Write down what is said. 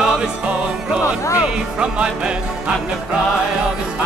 Of his home brought me from my bed, and the cry of his